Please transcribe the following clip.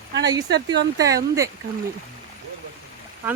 ಅಣ್ಣ ಈ ಸರ್ತಿ ಒಂತೆ ಒಂದೇ ಕಮ್ಮಿ.